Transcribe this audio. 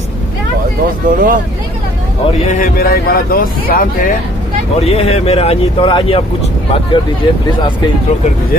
दोस्त दोनों। और ये है मेरा एक बड़ा दोस्त शांत है, और ये है मेरा अन्नी। थोड़ा अन्नी आप कुछ बात कर दीजिए प्लीज, आज के इंट्रो कर दीजिए।